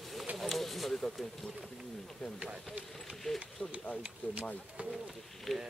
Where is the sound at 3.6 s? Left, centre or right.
Left.